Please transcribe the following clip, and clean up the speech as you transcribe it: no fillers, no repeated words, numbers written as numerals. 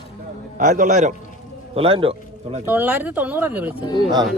1900, 900 രൂപ. 990-അല്ലേ വിളിച്ചത്? ആ.